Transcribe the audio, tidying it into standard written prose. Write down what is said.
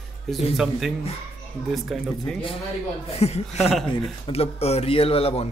He's doing something, this kind of thing. नहीं, मतलब real वाला।